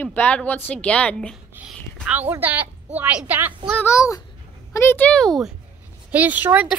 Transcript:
Bad once again. Oh, that, why that little? What'd he do? He destroyed the